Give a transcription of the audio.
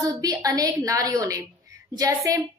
भी अनेक नारियों ने, जैसे।